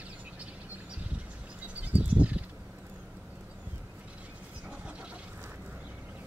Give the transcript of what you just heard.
(no speech)